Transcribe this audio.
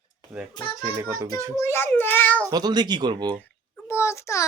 দেখো ছেলে কত কিছু। বোতল দিয়ে কি করবো? বোতল।